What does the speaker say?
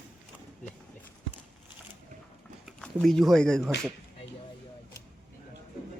લે લે. બીજું હોય ગયું હર્ષદ. આઈ જાઓ, આઈ જાઓ, આઈ જાઓ.